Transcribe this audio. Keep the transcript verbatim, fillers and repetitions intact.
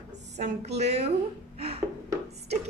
Some glue. Sticky.